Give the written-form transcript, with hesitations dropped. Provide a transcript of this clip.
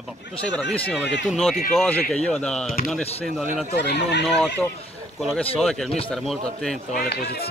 Tu sei bravissimo perché tu noti cose che io, da non essendo allenatore, non noto. Quello che so è che il mister è molto attento alle posizioni.